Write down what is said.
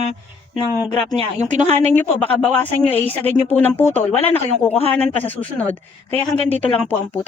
ng graft niya. Yung kinuhanan nyo po, baka bawasan nyo, eh, isagad nyo po ng putol. Wala na kayong kukuhanan pa sa susunod. Kaya hanggang dito lang po ang putol.